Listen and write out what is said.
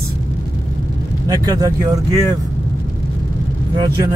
Nekada Georgijev, rođena.